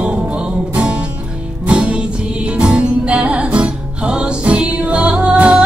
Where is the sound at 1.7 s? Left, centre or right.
Centre.